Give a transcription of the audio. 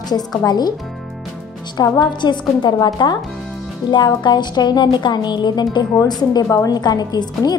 చేసుకోవాలి. Stove off చేసుకున్న తర్వాత ఇలా ఒక స్ట్రైనర్ని కానీ లేదంటే హోల్స్ ఉండే బౌల్ని కానీ తీసుకుని